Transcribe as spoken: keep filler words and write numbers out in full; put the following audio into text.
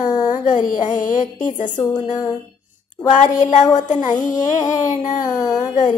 घरी आहे एकटीच सून. वारीला होत नाही येणं, घरी.